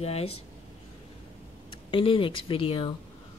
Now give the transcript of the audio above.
Guys in the next video.